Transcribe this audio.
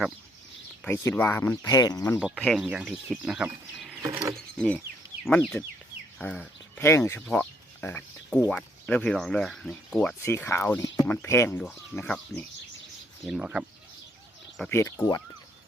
ครับ ไผคิดว่ามันแพงมันบ่แพงอย่างที่คิดนะครับ นี่มันจะ แพงเฉพาะ กวดเด้อพี่น้องเด้อนี่กวดสีขาวนี่มันแพงดูนะครับ นี่ เห็นบ่ครับ ประเภทกวด